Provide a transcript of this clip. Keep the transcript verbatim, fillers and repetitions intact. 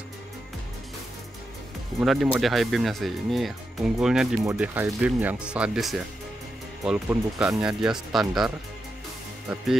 Kemudian di mode high beamnya sih, ini unggulnya di mode high beam yang sadis ya. Walaupun bukannya dia standar, tapi